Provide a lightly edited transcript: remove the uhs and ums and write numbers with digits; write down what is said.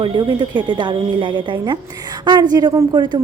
করলেও কিন্তু খেতে দারুণই লাগে, তাই না? আর যেরকম করে।